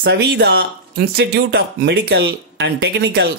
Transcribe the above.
Saveetha Institute of Medical and Technical